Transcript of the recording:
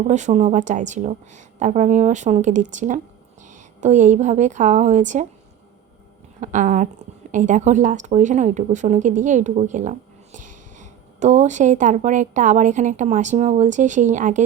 তারপরে সোনু আবার চাইছিলো, তারপর আমি আবার সোনুকে দিচ্ছিলাম। তো এইভাবে খাওয়া হয়েছে। আর এই দেখো লাস্ট পজিশন ওইটুকু সোনুকে দিয়ে ওইটুকু খেলাম। তো সেই তারপরে একটা আবার এখানে একটা মাসিমা বলছে সেই আগে।